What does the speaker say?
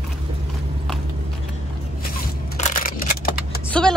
Súbelo.